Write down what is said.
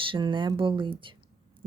Не болить.